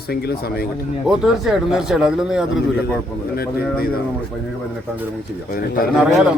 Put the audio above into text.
എങ്കിലും സമയം കിട്ടും. ഓ, തീർച്ചയായിട്ടും തീർച്ചയായിട്ടും, അതിലൊന്നും യാതൊരു ഇതുമില്ല, കുഴപ്പമൊന്നുമില്ല. 17-ാം തീയതി നമ്മൾ 17, 18-ാം തീയതി നമുക്ക് ചെയ്യാം. അറിയാലോ.